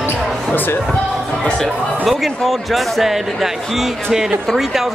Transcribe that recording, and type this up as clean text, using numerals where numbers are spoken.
That's it. That's it. Logan Paul just said that he did $3,000